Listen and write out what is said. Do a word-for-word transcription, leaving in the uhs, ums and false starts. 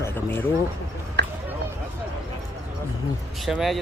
อะไรก็ไม่รู้ ใช่ไหม